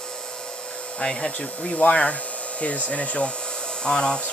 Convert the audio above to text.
I had to rewire his initial on-off.